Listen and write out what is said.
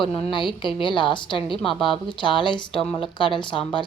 కొన్ని ఉన్నాయి, ఇంకా ఇవే లాస్ట్ అండి. మా బాబుకి చాలా ఇష్టం ములక్కాడలు సాంబార్.